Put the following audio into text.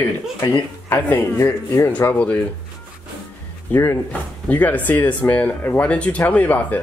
Dude, I think you're in trouble, dude. You got to see this, man. Why didn't you tell me about this?